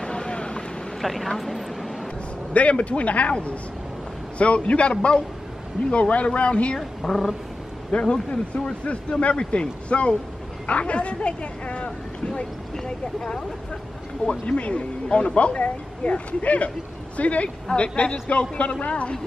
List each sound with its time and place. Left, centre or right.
0.0 s vehicle: left
1.0 s speech: centre
2.5 s speech: left
4.4 s speech: left
6.8 s a woman's voice: centre
7.9 s speech: left
12.8 s speech: centre
14.4 s speech: left